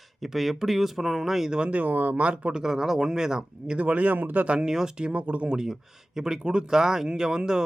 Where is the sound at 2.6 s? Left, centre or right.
Centre.